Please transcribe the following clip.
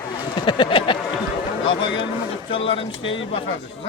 Lafa geldi mi Kıpçakların işte iyi bakarız.